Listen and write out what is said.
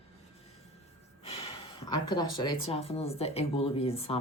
Arkadaşlar, etrafınızda egolu bir insan.